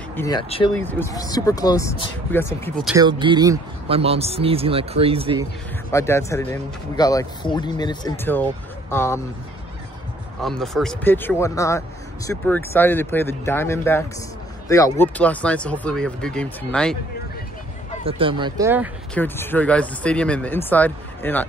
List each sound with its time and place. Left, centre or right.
0.1 s speech: centre
3.0 s speech: centre
5.9 s speech: centre
10.4 s speech: centre
18.0 s speech: centre
19.1 s speech: centre